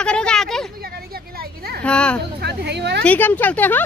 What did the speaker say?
करोगे आके? हाँ ठीक है, हम चलते हैं।